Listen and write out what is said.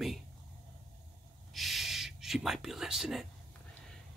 Me. Shh, she might be listening.